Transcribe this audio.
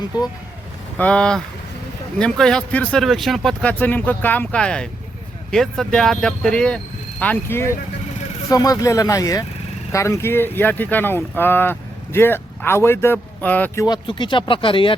परंतु नेमकं ह्या स्थिर सर्वेक्षण पथकाचं नेमकं काम काय आहे हेच सध्या अद्याप तरी आणखी समजलेलं नाही आहे. कारण की या ठिकाणाहून जे अवैध किंवा चुकीच्या प्रकारे या